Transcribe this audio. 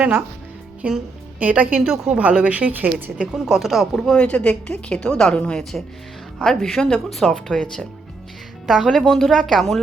না, এটা কিন্তু খুব ভালোবেসেই খেয়েছে। দেখুন কতটা অপূর্ব হয়েছে দেখতে, খেতেও দারুণ হয়েছে আর ভীষণ দেখুন সফট হয়েছে। তাহলে বন্ধুরা কেমন